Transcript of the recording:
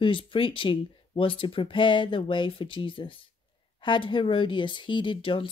Whose preaching was to prepare the way for Jesus. Had Herodias heeded John's